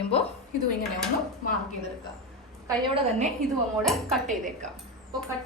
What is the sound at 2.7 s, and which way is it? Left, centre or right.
Speech, centre.